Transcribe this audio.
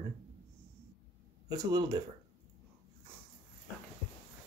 That's a little different. Okay.